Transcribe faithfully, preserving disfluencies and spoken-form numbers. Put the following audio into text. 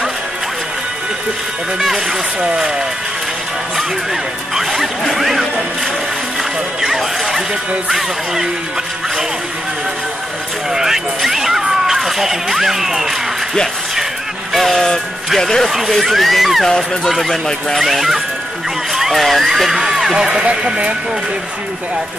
And then you get this, uh, you get this as a free way to get your, uh, That's like a regain talisman. Yes. Uh, yeah, there are a few ways to regain your talismans other than like round end. Um, the, the, Oh, but that command throw gives you the active.